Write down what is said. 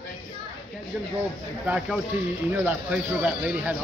Ken's gonna go back out to, you know, that place where that lady had.